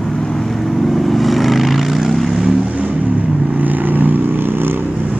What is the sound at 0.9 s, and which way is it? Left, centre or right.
Vehicle, centre.